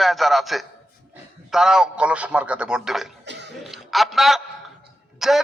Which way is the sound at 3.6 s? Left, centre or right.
Centre.